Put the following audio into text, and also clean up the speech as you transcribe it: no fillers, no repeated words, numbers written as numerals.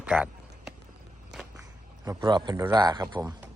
ากาศ รอบๆเพนโดราครับผม